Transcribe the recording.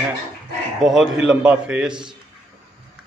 हैं, बहुत ही लंबा फेस।